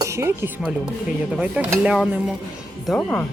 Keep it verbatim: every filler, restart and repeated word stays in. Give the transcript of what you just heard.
Ще якісь малюнки є. Давайте глянемо. Да,